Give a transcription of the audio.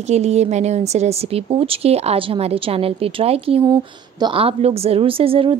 के लिए मैंने उनसे रेसिपी पूछ के आज हमारे चैनल पे ट्राई की हूँ, तो आप लोग ज़रूर से ज़रूर।